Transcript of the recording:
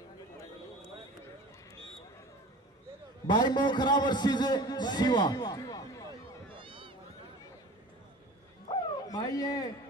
भाई मोखरा वर्सेस शिवा। भाई ये।